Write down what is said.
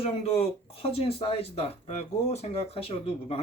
정도 커진 사이즈다 라고 생각하셔도 무방.